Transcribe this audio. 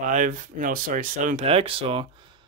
7 packs. So.